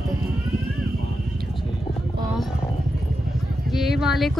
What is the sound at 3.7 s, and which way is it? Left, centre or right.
Speech, centre.